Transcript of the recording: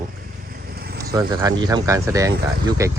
ส่วนสถานที่ทำการแสดงก็อยู่ใก